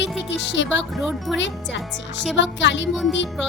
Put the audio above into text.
থেকে সেবক রোড ধরে যাচ্ছি। সেবক কালী মন্দির।